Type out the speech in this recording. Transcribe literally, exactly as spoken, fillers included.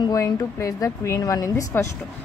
Going to place the queen one in this first.